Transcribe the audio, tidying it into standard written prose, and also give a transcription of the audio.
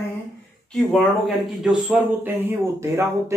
हैं कि वर्णों यानी कि जो स्वर होते हैं वो 13 होते।